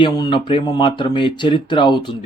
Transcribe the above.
ఉన్న ప్రేమ మాత్రమే చరిత్ర అవుతుంది.